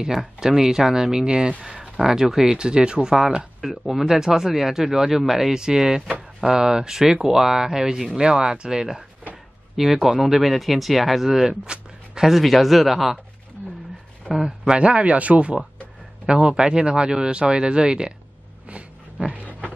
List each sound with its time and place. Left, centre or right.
0.0 s speech: centre
3.6 s speech: centre
11.3 s a sound: centre
12.3 s speech: centre
14.3 s speech: centre
14.7 s speech: right
18.7 s a sound: right